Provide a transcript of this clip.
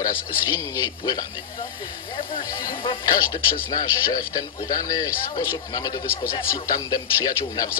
Zwinniej pływamy. Każdy przyzna, że w ten udany sposób mamy do dyspozycji tandem przyjaciół nawzajem.